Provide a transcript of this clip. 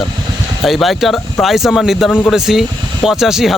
এই বাইকটার প্রাইস আমরা নির্ধারণ করেছি 85।